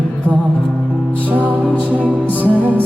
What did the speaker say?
젖은.